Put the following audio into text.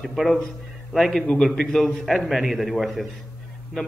Products like Google Pixels and many other devices.